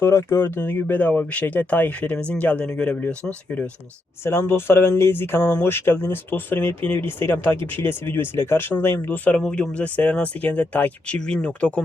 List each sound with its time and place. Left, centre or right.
0.0 s speech: left
4.2 s speech: left
9.1 s speech: centre